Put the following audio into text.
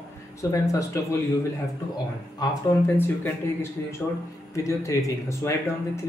So then first of all you will have to on. After on friends, you can take a screenshot with your three fingers. Swipe down with three.